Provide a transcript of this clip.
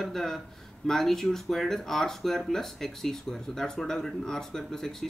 The magnitude squared is R square plus XC square. So that's what I've written, R square plus XC.